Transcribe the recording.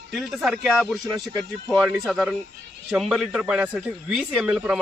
Tilt सारख्या बुरशीनाशकाची फवारणी साधारण 100 लिटर पाण्यासाठी 20 ml प्रमाणे.